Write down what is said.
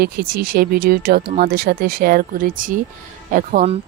রেখেছি, সেই ভিডিওটাও তোমাদের সাথে শেয়ার করেছি। এখন।